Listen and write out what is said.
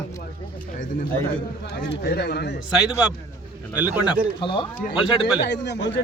Saidubabu, Ellikonda, Polisettipalli.